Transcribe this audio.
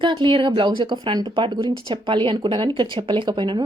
ఇంకా క్లియర్గా బ్లౌజ్ యొక్క ఫ్రంట్ పార్ట్ గురించి చెప్పాలి అనుకున్నా కానీ ఇక్కడ చెప్పలేకపోయినాను.